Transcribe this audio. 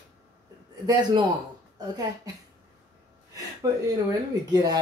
That's normal, okay? But anyway, let me get out.